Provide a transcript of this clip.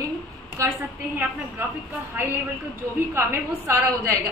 कर सकते हैं, अपना ग्राफिक का हाई लेवल का जो भी काम है वो सारा हो जाएगा।